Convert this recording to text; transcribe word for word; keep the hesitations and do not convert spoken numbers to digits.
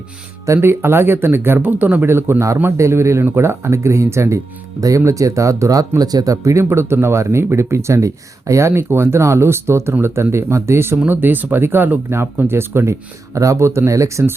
తండ్రి. అలాగే తండ్రి, గర్భంతో ఉన్న బిడ్డలకు నార్మల్ డెలివరీలను కూడా అనుగ్రహించండి. దయ్యముల చేత, దురాత్మల చేత పీడింపడుతున్న వారిని విడిపించండి. అయ్యా, నీకు వందనాలు, స్తోత్రములు తండ్రి. మా దేశమును, దేశపు అధికారులు జ్ఞాపకం చేసుకోండి. రాబోతున్న ఎలక్షన్స్.